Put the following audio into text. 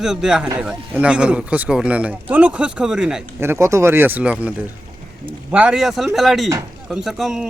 দেওয়া হয় নাই ভাই। না, আপনার খোঁজ খবর না নাই? কোনো খোঁজ খবরই নাই। এটা কত বাড়ি আসলো আপনাদের? বাড়ি আসল মেলাডি কমসে কম।